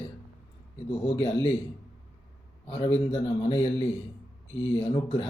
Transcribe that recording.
ಇದು ಹೋಗಿ ಅಲ್ಲಿ ಅರವಿಂದನ ಮನೆಯಲ್ಲಿ ಈ ಅನುಗ್ರಹ.